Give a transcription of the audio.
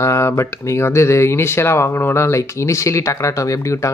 But நீங்கள் வந்து இது இனிஷியலாக வாங்கணுன்னா லைக் இனிஷியலி டக்கரா டோமி எப்படி விட்டாங்க.